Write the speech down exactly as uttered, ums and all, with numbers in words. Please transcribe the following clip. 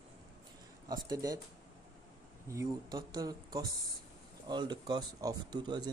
After that, you total cost, all the cost of two thousand.